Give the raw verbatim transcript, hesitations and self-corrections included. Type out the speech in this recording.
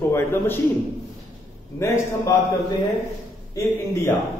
Provide the machine. Next हम बात करते हैं इन इंडिया।